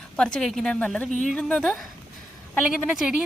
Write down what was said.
പറിച്ച് കഴിക്കുന്നതാണ് നല്ലത്. വീഴുന്നത് അല്ലെങ്കിൽ തന്നെ ചെടി.